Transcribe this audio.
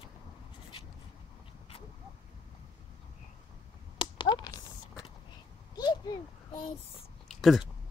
Oops. Kıdır.